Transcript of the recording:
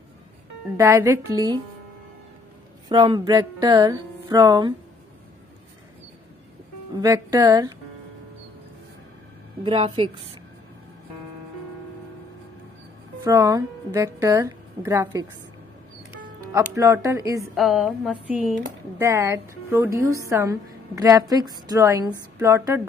Directly from vector graphics. From vector graphics. A plotter is a machine that produces some graphics drawings. Plotter.